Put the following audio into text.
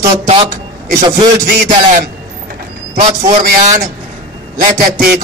És a földvédelem platformján letették.